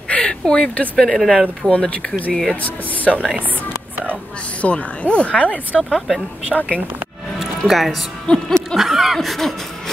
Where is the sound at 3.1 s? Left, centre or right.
Centre.